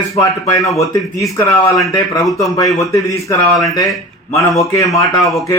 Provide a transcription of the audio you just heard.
Party పైన ఒత్తిడి తీసుకురావాలంటే, ప్రభుత్వంపై ఒత్తిడి తీసుకురావాలంటే మనం ఒకే మాట ఒకే.